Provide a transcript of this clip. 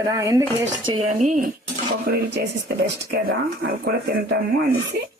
కదా, ఎందుకు వేస్ట్ చేయాలి, పకోడీలు చేసేస్తే బెస్ట్ కదా, అవి కూడా తింటాము అనేసి.